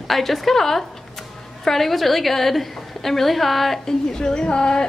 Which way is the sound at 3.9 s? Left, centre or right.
Centre.